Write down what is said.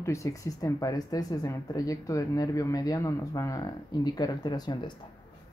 Y si existen parestesias en el trayecto del nervio mediano, nos van a indicar alteración de esta.